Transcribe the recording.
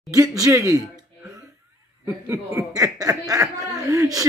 Get jiggy.